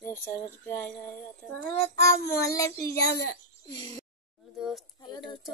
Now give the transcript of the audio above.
जब शरबत पिया जाएगा तो शरबत आप मोहल्ले पी जाना। हेलो दोस्त।